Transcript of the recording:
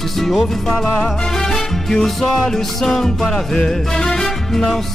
Se ouve falar que os olhos são para ver, não.